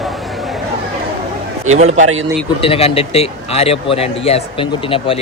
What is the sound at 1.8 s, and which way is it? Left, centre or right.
Speech, right.